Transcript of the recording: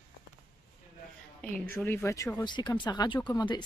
Et une jolie voiture aussi comme ça, radio commandée.